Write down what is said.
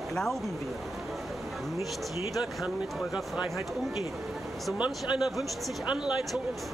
Glauben wir. Nicht jeder kann mit eurer Freiheit umgehen. So manch einer wünscht sich Anleitung und